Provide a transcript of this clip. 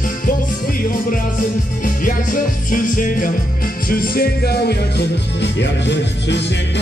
Boski obrazy, jakżeś przysięgał, przysięgał, jakżeś przysięgał.